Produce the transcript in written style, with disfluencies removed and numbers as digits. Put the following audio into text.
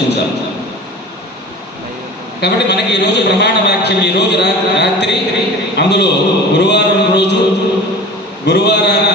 కాబట్టి మనకి ఈరోజు ప్రమాణ వాక్యం ఈరోజు రాత్రి, అందులో గురువారం రోజు గురువారాన.